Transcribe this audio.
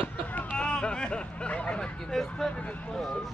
Oh, man. It's perfect.